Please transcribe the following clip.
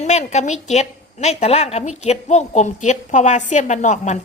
แม่นก็มี7ในตารางก็มี7วงกลม7เพราะว่าเซียนบ้านนอกมัน